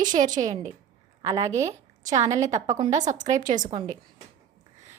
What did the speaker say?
Share చేయండి. అలాగే ఛానల్ని తప్పకుండా సబ్స్క్రైబ్ చేసుకోండి.